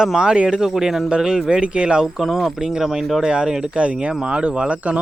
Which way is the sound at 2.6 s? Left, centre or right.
Centre.